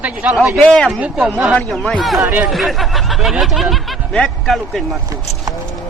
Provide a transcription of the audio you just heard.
થઈ ગયું, ચાલુ થઈ ગયું. બે મૂકો મોહણીયો માઈ. હા, red, red. Match ચાલુ કરી મારતું.